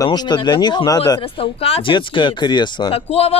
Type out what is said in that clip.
Потому что для них надо детское кресло. Какого